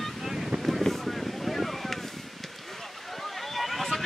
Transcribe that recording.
Og så.